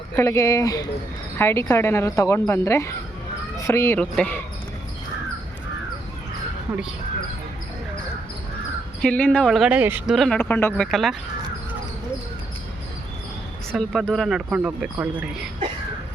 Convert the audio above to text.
ಮಕ್ಕಳಿಗೆ ID card ಏನಾದ್ರು ತೊಗೊಂಡು ಬಂದರೆ ಫ್ರೀ ಇರುತ್ತೆ ನೋಡಿ. ಇಲ್ಲಿಂದ ಒಳಗಡೆ ಎಷ್ಟು ದೂರ ನಡ್ಕೊಂಡು ಹೋಗ್ಬೇಕಲ್ಲ, ಸ್ವಲ್ಪ ದೂರ ನಡ್ಕೊಂಡು ಹೋಗ್ಬೇಕು ಒಳಗಡೆ.